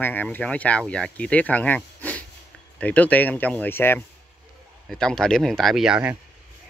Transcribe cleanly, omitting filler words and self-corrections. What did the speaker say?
Em sẽ nói sau và chi tiết hơn ha. Thì trước tiên em cho người xem thì trong thời điểm hiện tại bây giờ ha.